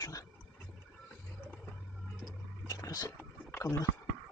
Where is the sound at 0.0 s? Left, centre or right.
Left.